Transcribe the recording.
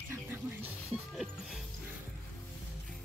จำทำไม